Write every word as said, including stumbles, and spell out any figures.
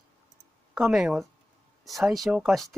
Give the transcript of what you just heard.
画面を最小化して。